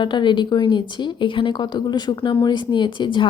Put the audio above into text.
Ready করে নিচ্ছি। এখানে কতগুলো শুকনা মরিচ নিয়েছি। ঝাল।